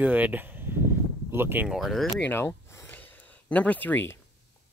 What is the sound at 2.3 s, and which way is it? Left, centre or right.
Speech, left.